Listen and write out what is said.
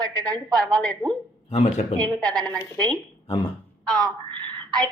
పెట్టడానికి పర్వాలేదు. అమ్మ చెప్పండి. ఏమి కాదండి, మంచిది. అమ్మ.